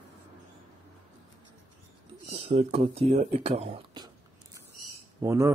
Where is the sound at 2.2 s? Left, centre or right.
Right.